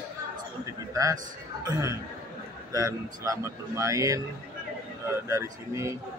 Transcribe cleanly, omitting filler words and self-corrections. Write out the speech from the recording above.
Sportivitas dan selamat bermain dari sini.